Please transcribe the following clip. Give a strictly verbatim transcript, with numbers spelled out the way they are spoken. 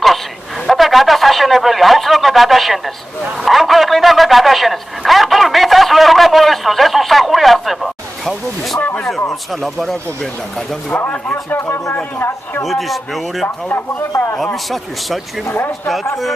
კოსი და გადასაშენებელი აუცილებლად უნდა გადაშენდეს. ამ ქვეყნიდან უნდა გადაშენდეს. ქართულ მიწას ვერ უნდა მოესწროს ეს უსახური არსება. მთავრობის საქმეზე როცა ლაპარაკობენ და გადამდგარი ერთი მთავრობა და მოდის მეორე მთავრობა, ამისათვის საჭირო არის დატოვება.